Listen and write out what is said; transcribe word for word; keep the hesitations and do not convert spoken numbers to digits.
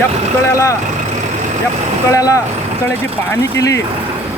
या पुतळ्याला या पुतळ्याला पुतळ्याची पाहणी केली.